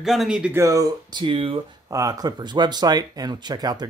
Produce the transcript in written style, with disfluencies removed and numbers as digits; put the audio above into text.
You're gonna need to go to Klipper's website and check out their